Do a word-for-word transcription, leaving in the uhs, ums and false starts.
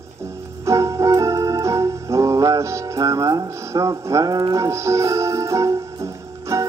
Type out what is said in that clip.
The last time I saw Paris.